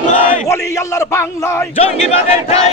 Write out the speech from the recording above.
ওলি আল্লাহর বাংলায় জঙ্গিবাদের ঠাঁই।